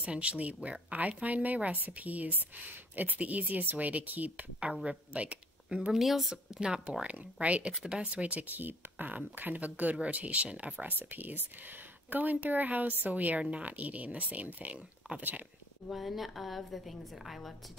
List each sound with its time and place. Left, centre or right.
0.0 s speech: right
3.2 s speech: right
5.8 s speech: centre
6.3 s speech: right
7.0 s speech: right
7.7 s speech: centre
8.0 s speech: right
13.4 s speech: right
13.7 s speech: right
15.9 s a woman's voice: centre